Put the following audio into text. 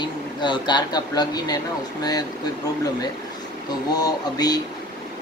Car का plug in है ना, उसमें कोई प्रॉब्लम है, तो वो अभी।